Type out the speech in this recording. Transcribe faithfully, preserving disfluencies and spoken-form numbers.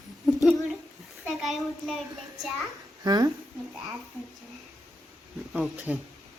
सकाळी उठल्या उठल्या चहा. हां. आणि ओके.